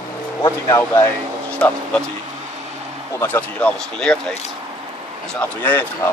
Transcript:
Hoort hij nou bij onze stad? Omdat hij, ondanks dat hij hier alles geleerd heeft en zijn atelier heeft gehad.